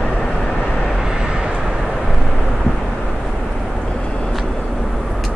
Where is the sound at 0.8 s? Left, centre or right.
Centre.